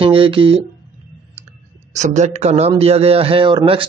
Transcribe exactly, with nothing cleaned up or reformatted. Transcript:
देखेंगे कि सब्जेक्ट का नाम दिया गया है और नेक्स्ट।